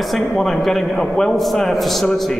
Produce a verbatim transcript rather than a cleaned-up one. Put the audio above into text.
I think what I'm getting a welfare facility.